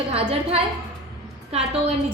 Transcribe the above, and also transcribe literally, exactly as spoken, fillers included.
હાજર થાય, કાં તો એમની.